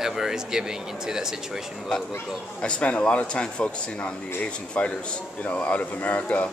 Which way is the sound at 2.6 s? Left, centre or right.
Centre.